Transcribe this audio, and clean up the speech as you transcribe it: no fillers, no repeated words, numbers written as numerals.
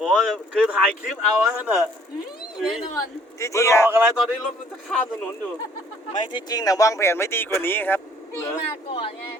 โอ้ยคือถ่ายคลิปเอาไว้เถอะ แน่นอน ที่จริงอะ มันออกอะไรตอนนี้รถมันจะข้ามถนนอยู่ ไม่ที่จริงนะวางแผนไว้ดีกว่านี้ครับ พี่มาก่อนไง